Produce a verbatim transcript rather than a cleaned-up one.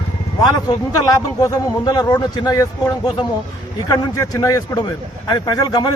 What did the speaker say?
వాళ్ళ సొంత లాభం కోసము ముందల రోడ్డు చిన్న చేసుకోవడం కోసము ఇక్కడ నుంచే చిన్న చేసుకోవడం లేదు. అది ప్రజలు గమని.